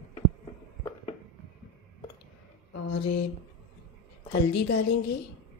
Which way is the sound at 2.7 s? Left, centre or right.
Left.